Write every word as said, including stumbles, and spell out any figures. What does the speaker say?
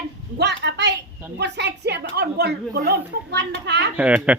ว่าไปก็แซ็กเสียไปอ้อนก็ก็ลนทุกวันนะคะ เออ